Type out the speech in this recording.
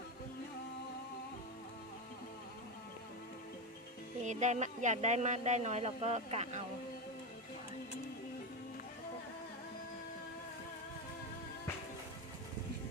ได้อยากได้มากได้น้อยเราก็กะเอา